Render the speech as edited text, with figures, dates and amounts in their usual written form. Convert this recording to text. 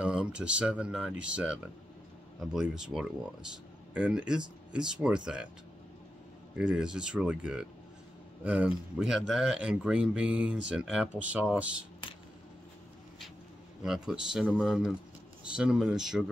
To $7.97, I believe is what it was. And it's worth that. It is. It's really good. We had that and green beans and applesauce. And I put cinnamon and sugar.